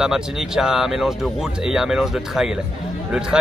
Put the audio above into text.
La Martinique, il y a un mélange de route et il y a un mélange de trail. Le trail,